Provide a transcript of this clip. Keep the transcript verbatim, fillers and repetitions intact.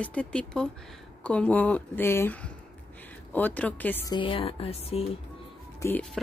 Este tipo como de otro que sea así.